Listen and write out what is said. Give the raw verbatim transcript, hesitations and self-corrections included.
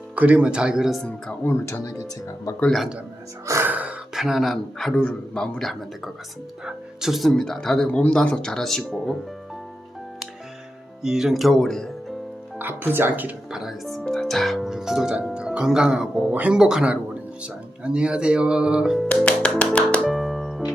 그림을 잘 그렸으니까 오늘 저녁에 제가 막걸리 한잔 하면서 편안한 하루를 마무리하면 될 것 같습니다. 춥습니다. 다들 몸 단속 잘 하시고 이런 겨울에 아프지 않기를 바라겠습니다. 자, 우리 구독자님들 건강하고 행복한 하루 보내십시오. 안녕히 가세요.